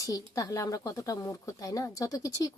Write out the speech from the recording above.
তাহলে আমরা কতটা মূর্খ, তাই না? যত কিছুই।